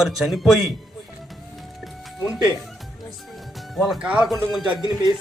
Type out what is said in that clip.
చనిపోయి ఉంటే వాళ్ళ కాలకుండా కొంచెం అగ్ని వేసి.